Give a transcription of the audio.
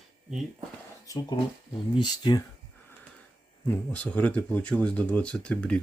І цукру в місті, ну, а сахарити вийшло до 20 брікс.